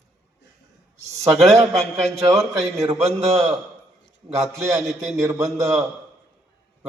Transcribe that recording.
सगळ्या बँकांच्यावर काही निर्बंध घातले आणि ते निर्बंध.